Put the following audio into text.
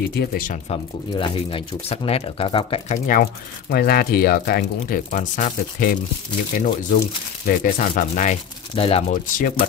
Chi tiết về sản phẩm cũng như là hình ảnh chụp sắc nét ở các góc cạnh khác nhau. Ngoài ra thì các anh cũng có thể quan sát được thêm những cái nội dung về cái sản phẩm này. Đây là một chiếc bật.